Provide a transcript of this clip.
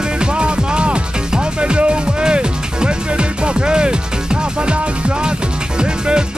Farmer, how me do it? When me big bucket, half a long john, in me.